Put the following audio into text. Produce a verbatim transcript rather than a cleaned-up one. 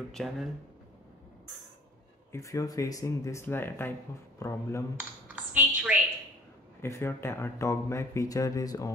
Channel. If you're facing this type of problem, Speech rate. If your talkback feature is on.